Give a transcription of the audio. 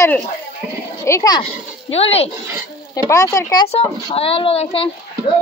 Hija, Yuli, ¿me pasas el queso? Allá lo dejé.